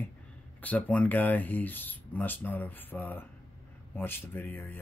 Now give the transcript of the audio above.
Except one guy, he must not have watched the video yet.